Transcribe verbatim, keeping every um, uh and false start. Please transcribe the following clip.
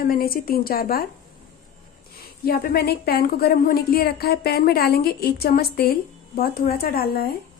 मैंने इसे तीन चार बार। यहाँ पे मैंने एक पैन को गर्म होने के लिए रखा है। पैन में डालेंगे एक चम्मच तेल, बहुत थोड़ा सा डालना है।